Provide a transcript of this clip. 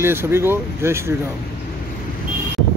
लिए सभी को जय श्री राम।